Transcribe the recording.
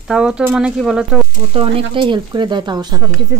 তাও তো মানে কি বলতো, ও তো অনেকটাই হেল্প করে দেয় তাও সাথে। সবকিছু।